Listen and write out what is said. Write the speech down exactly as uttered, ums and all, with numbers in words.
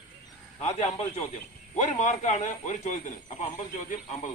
ആദ്യം അമ്പത് ചോദ്യം, ഒരു മാർക്കാണ് ഒരു ചോദ്യത്തിന്. അപ്പൊ അമ്പത് ചോദ്യം അമ്പത്.